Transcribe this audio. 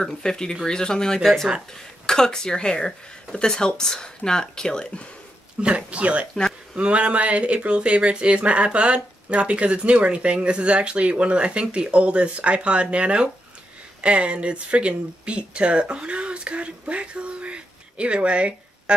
50 degrees or something like that, so it cooks your hair. But this helps not kill it. Not kill it. One of my April favorites is my iPod. Not because it's new or anything. This is actually one of the, I think, the oldest iPod Nano. And it's friggin' beat to, oh no, it's got wax all over it. Either way,